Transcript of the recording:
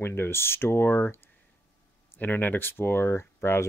Windows Store, Internet Explorer, browser.